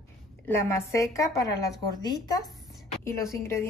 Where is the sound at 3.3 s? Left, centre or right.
Centre.